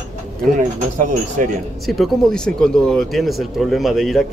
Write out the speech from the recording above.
En un estado de histeria. Sí, pero ¿cómo dicen cuando tienes el problema de ira?